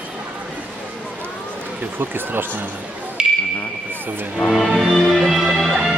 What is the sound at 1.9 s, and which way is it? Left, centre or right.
Speech, right.